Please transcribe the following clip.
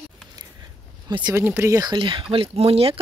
Мы сегодня приехали в Альмуньека.